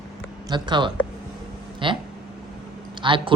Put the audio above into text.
નથી ખાવા? હે? આંખ.